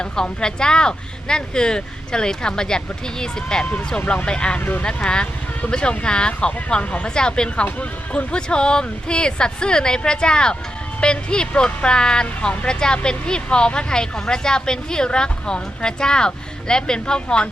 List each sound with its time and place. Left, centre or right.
0.0 s speech: left
4.0 s speech: left
4.3 s speech: left
7.6 s speech: left